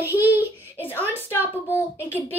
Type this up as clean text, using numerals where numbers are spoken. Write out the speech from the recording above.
He is unstoppable and can beat.